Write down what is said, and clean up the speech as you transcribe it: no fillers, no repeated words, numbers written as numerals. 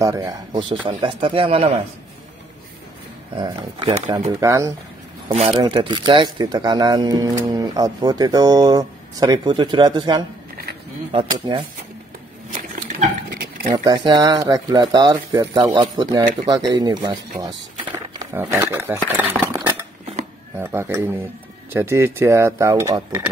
Ya, khusus testernya mana, Mas? Nah, biar diambilkan. Kemarin udah dicek di tekanan output itu 1700 kan outputnya. Ngetesnya regulator biar tahu outputnya itu pakai ini, Mas Bos. Nah, pakai tester ini. Nah, pakai ini. Jadi dia tahu outputnya.